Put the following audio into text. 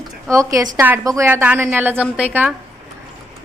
Okay, start. बघूया आता अनन्याला जमतंय का.